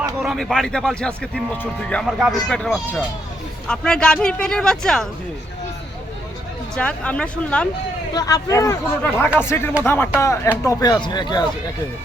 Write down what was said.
গরু আমি বাড়িতে পালছি আজকে 3 বছর থেকে, আমার গাভীর পেটের বাচ্চা। আপনার গাভীর পেটের বাচ্চা? জি। যাক, আমরা শুনলাম। তো আপনার এখন কোনোটা ঢাকা সিটির মধ্যে আমারটা এক টপে আছে, একে আছে, একে।